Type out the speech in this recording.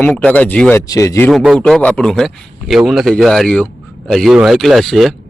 અમુક ટકા જીવાત છે. જીરું બહુ ટોપ આપણું છે, એવું નથી. જો આ રહ્યું, આ જીરું હાઈ ક્લાસ છે.